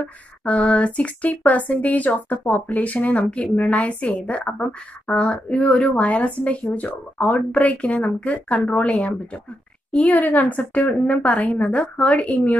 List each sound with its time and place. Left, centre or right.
0.5 s speech: left